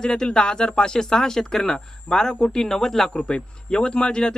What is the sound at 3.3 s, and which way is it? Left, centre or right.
Speech, left.